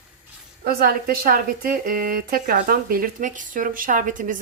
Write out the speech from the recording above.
Özellikle şerbeti tekrardan belirtmek istiyorum. Şerbetimizi